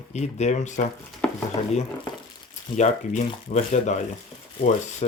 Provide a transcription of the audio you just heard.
І дивимося взагалі, як він виглядає. Ось.